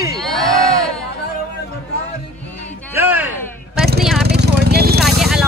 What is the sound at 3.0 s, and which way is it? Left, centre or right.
Music, centre.